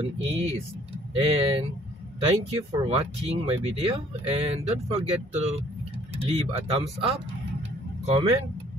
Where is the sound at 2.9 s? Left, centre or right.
Right.